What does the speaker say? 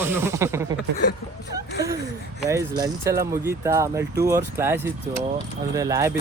Guys, lunch ಎಲ್ಲ ಮುಗೀತಾ. ಆಮೇಲೆ 2 ಅವರ್ಸ್ ಕ್ಲಾಸ್ ಇತ್ತು, ಅಂದರೆ ಲ್ಯಾಬ್.